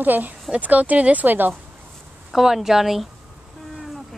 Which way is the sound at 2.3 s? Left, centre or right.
Centre.